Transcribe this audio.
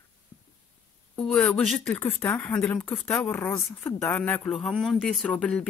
ووجدت الكفتة، حندير لهم كفته والرز في الدار ناكلوهم ونديسروا.